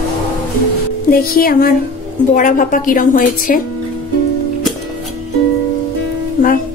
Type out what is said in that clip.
দেখি আমার বড়া ভাপা কিরম হয়েছে। বা।